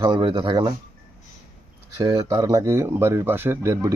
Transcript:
স্বামীর বাড়িতে থাকে না, সে তার নাকি বাড়ির পাশে ডেড বডি।